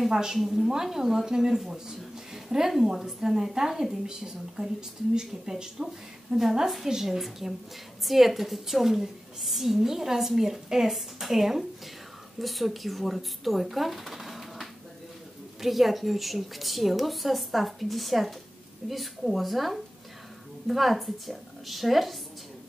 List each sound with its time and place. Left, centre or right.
0.1 s a woman's voice: centre